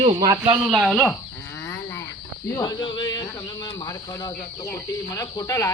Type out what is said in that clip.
માટલાનું લાવ્યો લો. હા, લાયા. પીવો. જોજો હવે યાર, તમે મને માર ખવડાવશો તો ખોટી મને ખોટા.